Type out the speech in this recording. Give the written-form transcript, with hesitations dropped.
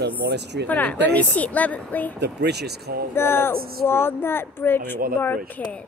Walnut Street. Hold on, let me see. The bridge is called the Walnut Bridge Market.